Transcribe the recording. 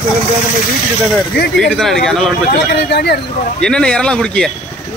வீட்டுக்கு தானே எடுக்க, அதனால ஒன்றும் பிரச்சனை இல்லை. என்னென்ன இறலாம் குடிக்கிய?